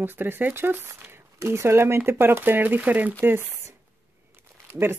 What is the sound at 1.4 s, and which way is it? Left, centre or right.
Speech, right.